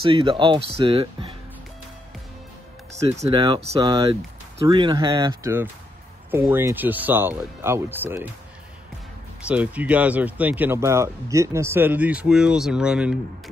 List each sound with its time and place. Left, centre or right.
0.0 s speech: right
3.1 s speech: right
9.4 s speech: centre